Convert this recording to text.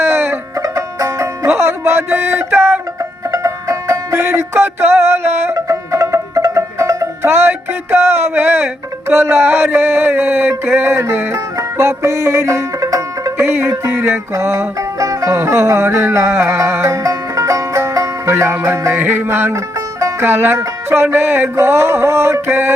ঘর বাঁধিতাম বীর কতলা, থাকিতামে কলারে কেনে বাপিরি ইতিরে করলাম। ওই আমার বেইমান কালার সনে গো।